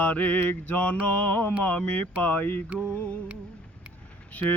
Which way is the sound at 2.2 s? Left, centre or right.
Left.